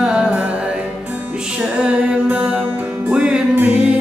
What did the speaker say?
You share your love with me.